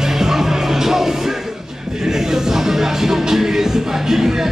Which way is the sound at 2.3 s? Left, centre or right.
Centre.